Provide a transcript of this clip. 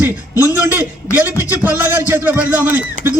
ముందుండి గెలిపించి పల్లా గారి చేతిలో పెడదామని.